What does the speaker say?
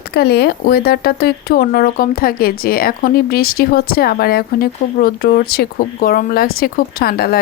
শীতকালে ওয়েদারটা তো একটু অন্যরকম থাকে, যে এখনই বৃষ্টি হচ্ছে, আবার এখনই খুব রৌদ্র উঠছে, খুব গরম লাগছে, খুব ঠান্ডা।